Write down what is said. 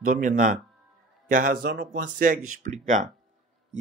dominar, que a razão não consegue explicar.